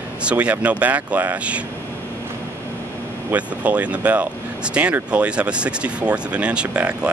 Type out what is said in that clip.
So we have no backlash with the pulley and the belt. Standard pulleys have a 64th of an inch of backlash.